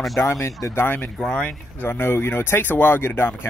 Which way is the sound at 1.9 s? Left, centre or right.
Left.